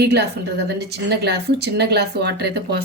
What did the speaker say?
Glass ఉంటుంది కదండి, చిన్న గ్లాసు వాటర్ అయితే.